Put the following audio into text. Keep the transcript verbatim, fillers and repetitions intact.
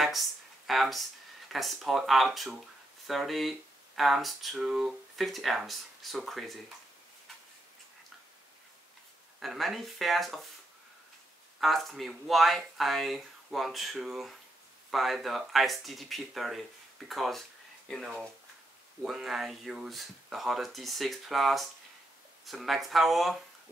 Max amps can support up to thirty amps to fifty amps. So crazy. And many fans of asked me why I want to buy the S D D P thirty, because you know when I use the Hottest D six Plus, the max power.